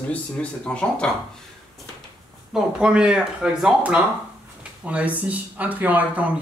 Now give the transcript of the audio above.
Sinus et tangente. Donc, premier exemple, hein, on a ici un triangle rectangle.